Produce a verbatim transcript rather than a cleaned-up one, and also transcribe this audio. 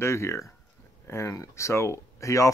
Do here? And so he offered.